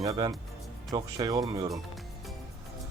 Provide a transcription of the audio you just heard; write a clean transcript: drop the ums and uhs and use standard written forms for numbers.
Ya ben çok şey olmuyorum.